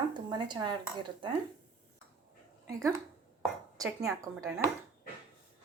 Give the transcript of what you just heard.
ತುಂಬಾ ಚೆನ್ನಾಗಿರುತ್ತೆ. ಈಗ ಚಟ್ನಿ ಹಾಕ್ಕೊಂಬಿಡೋಣ.